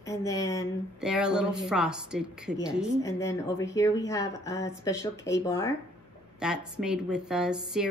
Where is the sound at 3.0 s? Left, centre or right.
Centre.